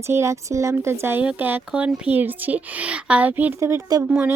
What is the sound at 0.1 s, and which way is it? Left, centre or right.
Speech, right.